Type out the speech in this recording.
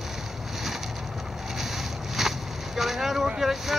Got an organic.